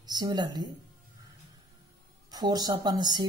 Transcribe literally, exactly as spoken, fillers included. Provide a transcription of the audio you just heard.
Similarly, force upon C.